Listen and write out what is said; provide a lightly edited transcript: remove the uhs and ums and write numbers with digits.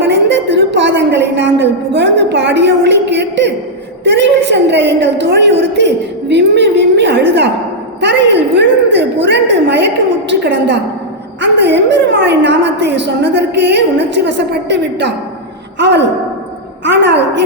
பணிந்த திருப்பாதங்களை நாங்கள் புகழ்ந்து பாடிய ஒளி கேட்டு தெருவில் சென்ற எங்கள் தோழி ஒருத்தி விம்மி விம்மி அழுதாள். தரையில் விழுந்து புரண்டு மயக்கமுற்று கிடந்தாள். அந்த எம்பெருமானின் நாமத்தை சொன்னதற்கே உணர்ச்சி வசப்பட்டு விட்டாள் அவள். ஆனால்